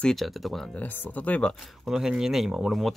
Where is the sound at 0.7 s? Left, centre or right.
Centre.